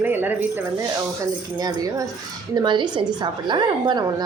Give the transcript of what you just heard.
எல்லோரும் வீட்டில் வந்து உட்காந்துருக்கீங்க அப்படின்னா இந்த மாதிரி செஞ்சு சாப்பிடலாம். ரொம்ப நல்லா.